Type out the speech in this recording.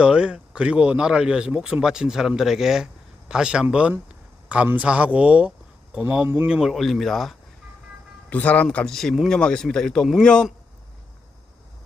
그리고 나라를 위해서 목숨 바친 사람들에게 다시 한번 감사하고 고마운 묵념을 올립니다. 두 사람 같이 묵념하겠습니다. 일동 묵념!